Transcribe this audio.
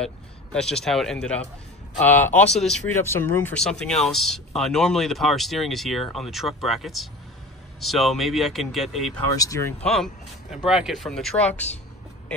That's just how it ended up. Also, this freed up some room for something else. Normally, the power steering is here on the truck brackets. So maybe I can get a power steering pump and bracket from the trucks.